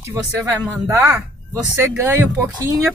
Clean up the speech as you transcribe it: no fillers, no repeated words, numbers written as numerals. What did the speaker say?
Que você vai mandar, você ganha um pouquinho.